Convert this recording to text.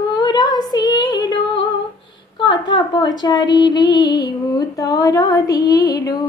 ରସିଲୁ, କଥା ପଚାରିଲେ ଉତ୍ତର ଦେଲୁ।